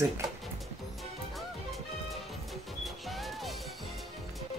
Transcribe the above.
Sink.